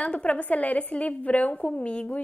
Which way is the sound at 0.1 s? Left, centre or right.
Left.